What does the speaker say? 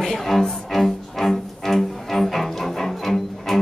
Rails.